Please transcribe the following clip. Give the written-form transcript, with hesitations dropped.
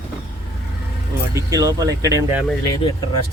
Dicky లోపల ఎక్కడేం damage లేదు, ఎక్కడ రస్ట్.